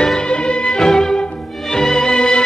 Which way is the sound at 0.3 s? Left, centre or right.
Left.